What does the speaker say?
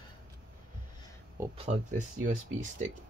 We'll plug this USB stick